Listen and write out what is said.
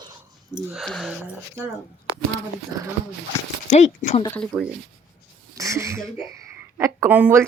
এই ফোনটা খালি পড়ে যাবে। এক কম্বল।